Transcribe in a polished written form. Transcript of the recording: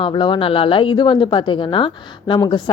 அவ்வளோவா நல்லா இல்லை. இது வந்து பார்த்திங்கன்னா நமக்கு.